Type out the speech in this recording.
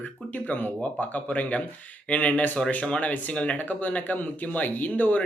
குட்டி ப்ரமோவாக பார்க்க போகிறேங்க. என்னென்ன சுவாரஸ்யமான விஷயங்கள் நடக்க போகுதுனாக்கா, முக்கியமாக இந்த ஒரு